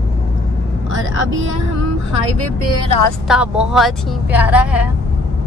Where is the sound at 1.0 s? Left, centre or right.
Right.